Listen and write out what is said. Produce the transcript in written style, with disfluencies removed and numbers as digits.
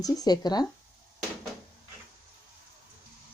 சேர்க்குறேன்.